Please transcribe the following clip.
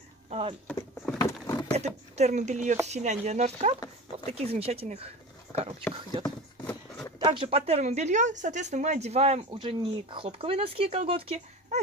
Это термобелье Финляндия Nordkapp. Вот в таких замечательных коробочках идет. Также по термобелью, соответственно, мы одеваем уже не хлопковые носки и колготки, а